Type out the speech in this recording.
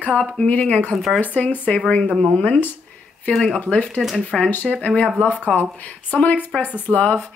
Cup, meeting and conversing, savoring the moment, feeling uplifted in friendship. And we have love call. Someone expresses love.